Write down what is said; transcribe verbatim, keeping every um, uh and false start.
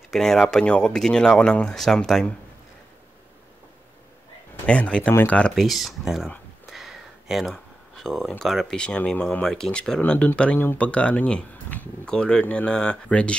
Pinahirapan nyo ako. Bigyan nyo lang ako ng some time. Ayan, nakita mo yung carapace. Ayan lang. Ayan o. So, yung carapace niya may mga markings. Pero nandun pa rin yung pagkaano niya eh. Color niya na reddish.